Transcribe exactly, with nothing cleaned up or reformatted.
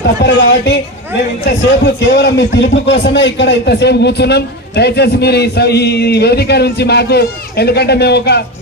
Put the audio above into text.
తప్పరు కాబట్టి మేము ఇంతసేపు కేవలం మీ పిలుపు కోసమే ఇక్కడ ఇంతసేపు కూర్చున్నాం. దయచేసి మీరు ఈ స- ఈ వేదిక నుంచి మాకు, ఎందుకంటే మేము ఒక.